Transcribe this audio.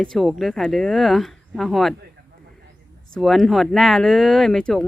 โชคเด้อค่ะเด้อมาหอด สวนหอดหน้าเลยไม่โชค